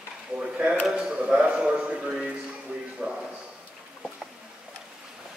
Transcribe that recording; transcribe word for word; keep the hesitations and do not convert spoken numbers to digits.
Will the candidates for the bachelor's degrees please rise?